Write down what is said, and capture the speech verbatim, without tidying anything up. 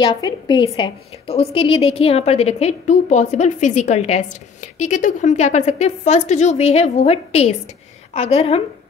या फिर बेस है। तो उसके लिए देखिए यहाँ पर दे रखे हैं to possible physical test, ठीक है। तो हम क्या कर सकते हैं, फर्स्ट जो वे है वो है टेस्ट। अगर हम